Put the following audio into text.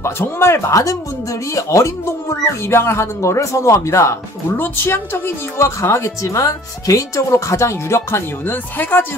정말 많은 분들이 어린 동물로 입양을 하는 거를 선호합니다. 물론 취향적인 이유가 강하겠지만 개인적으로 가장 유력한 이유는 세 가지.